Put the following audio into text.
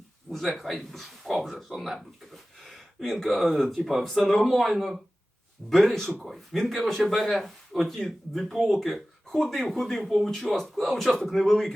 Вже хай шукав вже що-небудь. Короче. Він каже, типа, все нормально, бери, шукай. Він, короче, бере оті дві проволоки, ходив, ходив по участку, а участок невеликий.